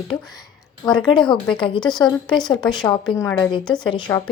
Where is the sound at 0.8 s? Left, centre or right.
Centre.